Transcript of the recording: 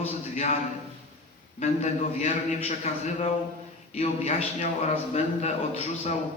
Depozyt wiary. Będę go wiernie przekazywał i objaśniał oraz będę odrzucał.